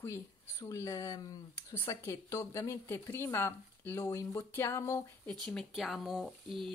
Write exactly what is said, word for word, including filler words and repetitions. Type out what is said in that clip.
Qui sul, sul sacchetto ovviamente prima lo imbottiamo e ci mettiamo i